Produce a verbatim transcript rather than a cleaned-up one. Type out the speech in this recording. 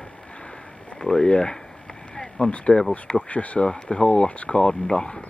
But yeah, unstable structure, so the whole lot's cordoned off.